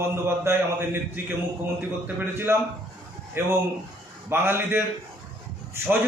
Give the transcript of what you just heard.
বন্দ্যোপাধ্যায় আমাদের নেত্রীকে মুখ্যমন্ত্রী করতে পেরেছিলাম এবং বাঙালিদের সহযোগিতা।